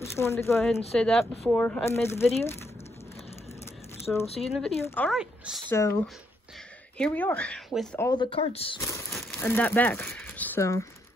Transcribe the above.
Just wanted to go ahead and say that before I made the video. So, see you in the video. Alright, so here we are with all the cards and that bag. So.